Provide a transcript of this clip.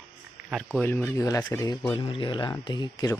আর কোয়েল মুরগিগুলো আজকে দেখি, কোয়েল মুরগিগুলো দেখি কীরকম।